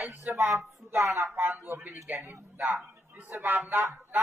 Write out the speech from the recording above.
ඉන්සමාම් සූදානම් පන්දුව පිළිගැනීම සඳහා. ඉන්සමාම්.